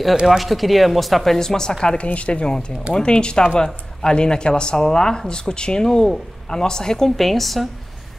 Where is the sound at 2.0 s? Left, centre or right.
Left; by 7.1 s centre.